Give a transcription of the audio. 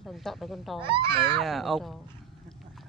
Đấy nha, ốc.